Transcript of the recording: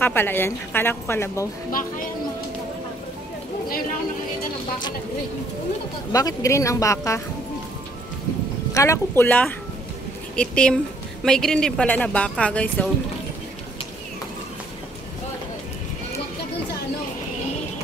Baka pala yan. Akala ko kalabaw. Baka yan, mga baka. Ngayon lang ako nakakita ng baka na green. Bakit green ang baka? Akala ko pula. Itim. May green din pala na baka, guys, oh. Huwag ka dun sa ano.